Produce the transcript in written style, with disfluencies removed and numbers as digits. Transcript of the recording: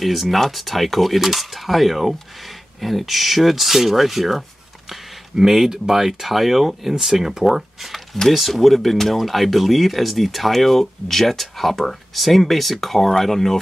Is not Tyco, it is Taiyo, and it should say right here, made by Taiyo in Singapore. This would have been known, I believe, as the Taiyo Jet Hopper. Same basic car. I don't know if